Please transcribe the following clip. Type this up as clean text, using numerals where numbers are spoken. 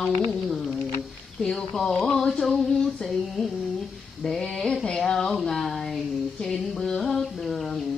Người cứu khổ chúng sinh để theo Ngài trên bước đường.